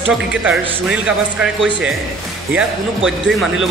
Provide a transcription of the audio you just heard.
Cricketer Sunil গাভাস্কাৰে কৈছে, এয়া কোনো পধ্যেই মানি ল'ব।